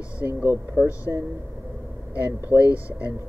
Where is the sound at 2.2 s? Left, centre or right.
Right.